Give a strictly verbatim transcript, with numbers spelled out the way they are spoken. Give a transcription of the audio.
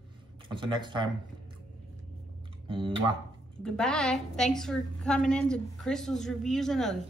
Until next time. Mwah. Goodbye. Thanks for coming into Crystal's Reviews and Other.